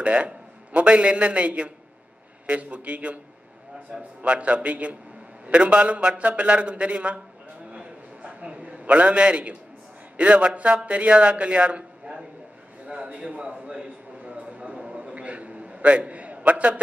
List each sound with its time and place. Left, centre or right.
0.0 s a man's voice: right
4.2 s a man's voice: right
7.7 s a sound: right
9.2 s a man's voice: centre
12.8 s a sound: right
16.1 s a man's voice: right